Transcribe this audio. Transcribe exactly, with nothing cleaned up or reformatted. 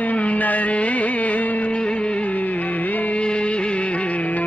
नरे।